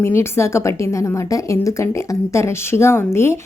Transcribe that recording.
Minutes దాకా పట్టింది అనమాట. ఎందుకంటే అంత రష్గా ఉంది.